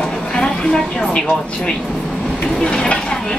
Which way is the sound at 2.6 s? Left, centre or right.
Centre.